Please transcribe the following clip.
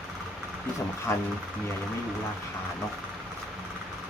ที่สำคัญเมียยังไม่รู้ราคาเนาะ